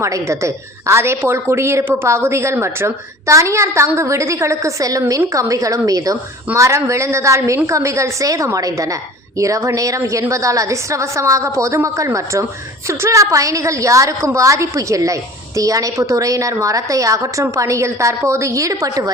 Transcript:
அடைந்தது. அதேபோல் குடியிருப்பு பகுதிகள் மற்றும் தனியார் தங்கு விடுதிகளுக்கு செல்லும் மின் கம்பிகளும் மீதும் மரம் விழுந்ததால் மின் கம்பிகள் சேதமடைந்தன. இரவு நேரம் என்பதால் அதிர்ஷ்டவசமாக பொதுமக்கள் மற்றும் சுற்றுலா பயணிகள் யாருக்கும் பாதிப்பு இல்லை. தீயணைப்பு துறையினர் மரத்தை அகற்றும் பணியில் தற்போது ஈடுபட்டு